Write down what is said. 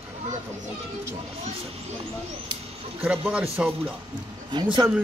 Ne bɛ ka mɔgɔw jigi to a la fi sabi. O kɛra Bakari sababu la. Ni Musa min.